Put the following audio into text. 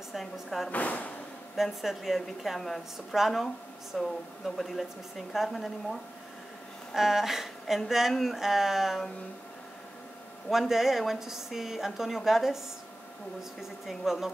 Sang was Carmen. Then sadly I became a soprano, so nobody lets me sing Carmen anymore. And then one day I went to see Antonio Gades, who was visiting, well, not